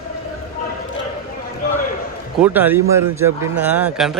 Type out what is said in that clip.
கூட்டம் அதிகமாக இருந்துச்சு அப்படின்னா.